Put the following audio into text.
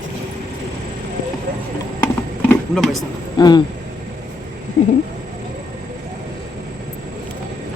ఉండమ్మా, ఇస్తాను.